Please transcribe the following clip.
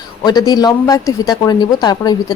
ওইটা দিয়ে লম্বা একটা ফিতা করে নিব। তারপরে ওই ফিতাটা।